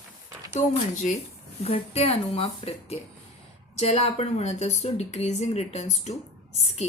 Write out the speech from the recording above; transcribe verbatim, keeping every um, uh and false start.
तो म्हणजे घटते अनुमाप प्रत्यय, ज्याला आपण म्हणत असतो decreasing returns to scale.